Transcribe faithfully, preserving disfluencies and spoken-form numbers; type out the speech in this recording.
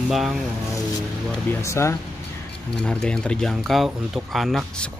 Wow, luar biasa dengan harga yang terjangkau untuk anak sekolah.